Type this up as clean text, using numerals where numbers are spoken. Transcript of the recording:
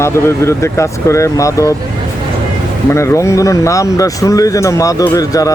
মাদকের বিরুদ্ধে কাজ করে। মাদক মানে রংধনুর নামটা শুনলেই যেন মাদকের যারা